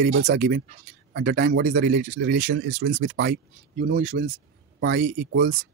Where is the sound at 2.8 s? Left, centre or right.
Right.